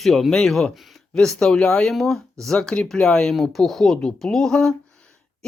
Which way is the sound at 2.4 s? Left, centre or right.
Centre.